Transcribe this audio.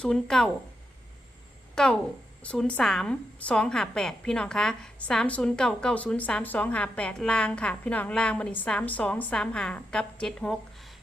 903 258 พี่น้องคะ 309 903 258 ล่างค่ะ พี่น้องล่างมันนี่32 35 กับ 76